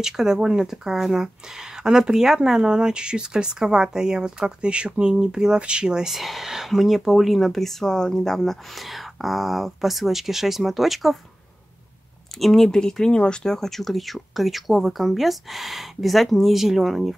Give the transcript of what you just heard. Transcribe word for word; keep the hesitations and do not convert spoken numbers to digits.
Довольно такая она, она приятная, но она чуть-чуть скользковатая. Я вот как-то еще к ней не приловчилась. Мне Паулина присылала недавно а, в посылочке шесть моточков. И мне переклинило, что я хочу крюч-, крючковый комбез вязать не зеленый.